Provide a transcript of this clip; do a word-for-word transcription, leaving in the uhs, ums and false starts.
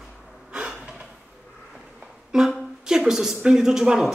Ma chi è questo splendido giovanotto?